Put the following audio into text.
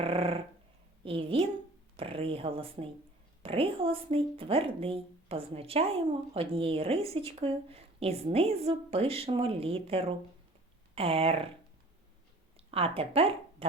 Р. І він приголосний. Приголосний твердий. Позначаємо однією рисочкою і знизу пишемо літеру Р. А тепер